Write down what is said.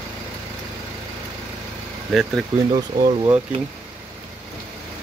Electric windows all working.